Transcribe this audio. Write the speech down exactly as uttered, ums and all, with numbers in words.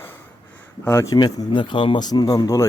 Hakimiyetinde kalmasından dolayı.